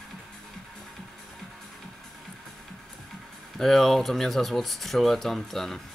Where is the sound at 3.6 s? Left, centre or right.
Centre.